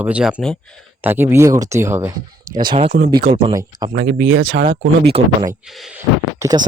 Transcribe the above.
যে আপনি তাকে বিয়ে করতেই হবে, এছাড়া কোনো বিকল্প নাই। আপনাকে বিয়ে ছাড়া কোনো বিকল্প নাই, ঠিক আছে?